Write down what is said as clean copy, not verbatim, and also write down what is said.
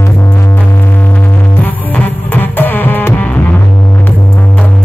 (no speech)